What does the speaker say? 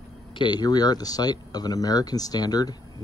Okay, here we are at the site of an American Standard